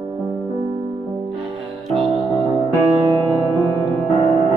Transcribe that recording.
At all.